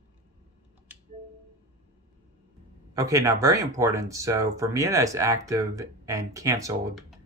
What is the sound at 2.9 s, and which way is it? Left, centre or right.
Speech, centre.